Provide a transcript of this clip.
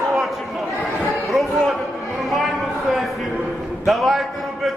Хочемо проводити нормальну сесію. Давайте робити.